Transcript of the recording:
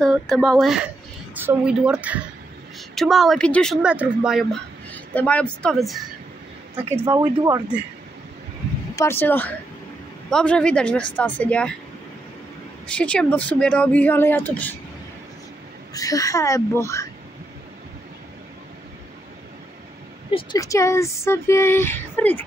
Te małe są Windward. Czy małe, 50 metrów mają. Te mają 100, więc takie dwa Windwardy. Patrzcie no. Dobrze widać Vestasy, nie? Się ciemno w sumie robi, ale ja tu przyjechałem, bo jeszcze chciałem sobie frytki.